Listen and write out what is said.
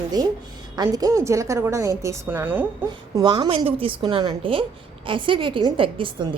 అందుకే జీలకర్ర కూడా నేను తీసుకున్నాను. వాము ఎందుకు తీసుకున్నానంటే అసిడిటీని తగ్గిస్తుంది.